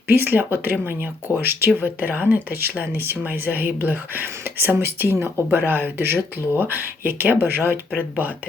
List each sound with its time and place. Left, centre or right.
0.1 s speech: right